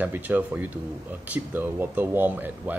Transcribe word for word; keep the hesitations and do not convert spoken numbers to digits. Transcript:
Temperature for you to uh, keep the water warm at whatever.